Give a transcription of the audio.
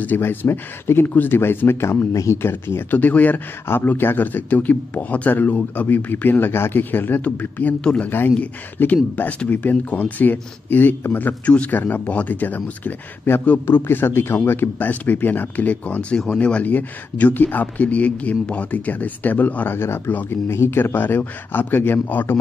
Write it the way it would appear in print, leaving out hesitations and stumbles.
Device में, लेकिन कुछ डिवाइस में काम नहीं करती हैं। तो देखो यार, आप लोग क्या कर सकते हो कि बहुत सारे लोग अभी VPN लगा के खेल रहे हैं, तो VPN तो लगाएंगे, लेकिन बेस्ट VPN कौन सी है ये मतलब चूज़ करना बहुत ही ज़्यादा मुश्किल है। मैं आपको प्रूफ के साथ दिखाऊंगा कि बेस्ट VPN आपके लिए कौन सी होने वाली है, जो कि आपके लिए गेम बहुत ही ज़्यादा स्टेबल, और अगर आप लॉगिन नहीं कर पा रहे हो आपका गेम